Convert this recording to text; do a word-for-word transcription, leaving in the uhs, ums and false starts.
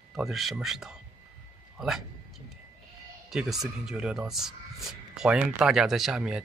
到底是什么石头？好嘞，今天这个视频就聊到此，欢迎大家在下面。